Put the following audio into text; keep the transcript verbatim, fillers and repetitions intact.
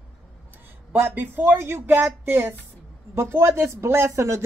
But before you got this, before this blessing or